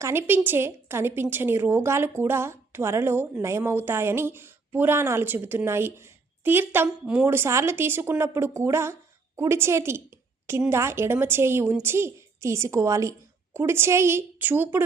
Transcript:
కనిపించే కనిపించని రోగాలు కూడా త్వరలో నయమవుతాయని పురాణాలు చెబుతున్నాయి. తీర్థం 3 సార్లు తీసుకున్నప్పుడు కూడా కుడి చేతి కింద ఎడమ చేయి ఉంచి తీసుకోవాలి. కుడి చేయి చూపుడు.